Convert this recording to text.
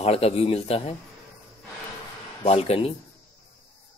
बाहर का व्यू मिलता है, बालकनी।